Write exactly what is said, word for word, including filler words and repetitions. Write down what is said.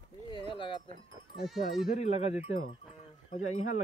ये लगाते हैं। अच्छा, इधर ही लगा देते हो? अच्छा, यहाँ।